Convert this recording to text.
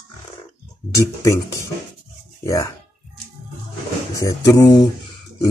Deep pink. Yeah, it's a true.